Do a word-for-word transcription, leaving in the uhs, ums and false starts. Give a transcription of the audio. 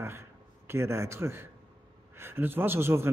Keerde hij terug. En het was alsof er een